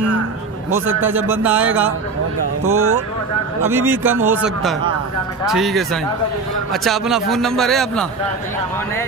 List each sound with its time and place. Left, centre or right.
1.1 s a man's voice: centre
2.6 s speech: right
3.6 s a man's voice: centre